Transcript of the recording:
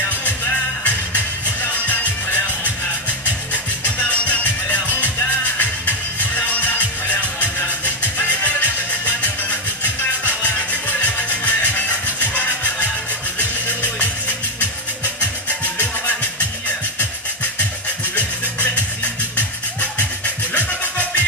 Onda, onda, onda, olha a onda. Onda, onda, olha a onda. Onda, onda, olha a onda. Vai molhar, vai molhar, vai sacudir, vai abalar. Vai molhar, vai molhar, vai sacudir, vai abalar. Molhou o seu rostinho, molhou a barriguinha, molhou o seu pezinho, molhou todo o corpinho.